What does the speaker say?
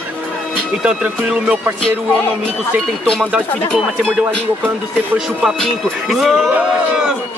Então tranquilo, meu parceiro, eu não minto. Cê tentou mandar o speed flow, mas cê mordeu a língua quando cê foi chupar pinto. E se liga, parceiro.